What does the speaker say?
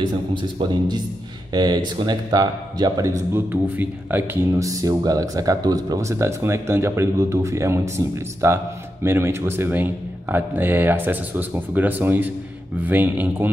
Como vocês podem desconectar de aparelhos Bluetooth aqui no seu Galaxy A14. Para você estar desconectando de aparelho Bluetooth é muito simples, tá? Primeiramente você vem, acessa suas configurações, vem em